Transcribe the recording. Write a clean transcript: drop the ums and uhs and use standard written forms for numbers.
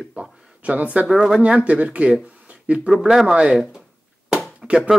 Cioè non serve proprio a niente, perché il problema è che è proprio